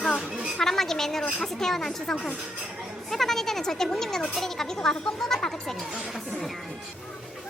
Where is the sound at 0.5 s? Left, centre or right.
Centre.